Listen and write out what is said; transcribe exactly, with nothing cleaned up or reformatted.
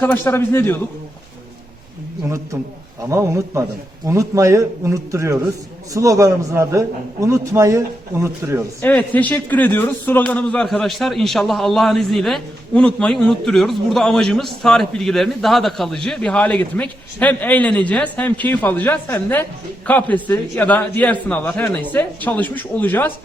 Arkadaşlara biz ne diyorduk? Unuttum ama unutmadım. Unutmayı unutturuyoruz. Sloganımızın adı unutmayı unutturuyoruz. Evet, teşekkür ediyoruz. Sloganımız arkadaşlar, inşallah Allah'ın izniyle unutmayı unutturuyoruz. Burada amacımız tarih bilgilerini daha da kalıcı bir hale getirmek. Hem eğleneceğiz, hem keyif alacağız, hem de K P S S ya da diğer sınavlar her neyse çalışmış olacağız.